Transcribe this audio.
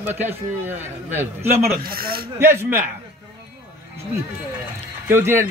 ما كانش ما يردوش. لا مرض. يا جماعة يا ودي.